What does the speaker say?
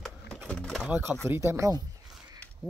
អើយខំសេរីតែម្ដង។